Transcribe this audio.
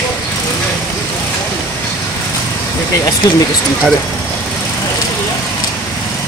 Excuse me, excuse me. Are.